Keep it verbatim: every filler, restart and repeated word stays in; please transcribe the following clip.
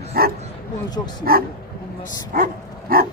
Bunu çok seviyor. Bunlar.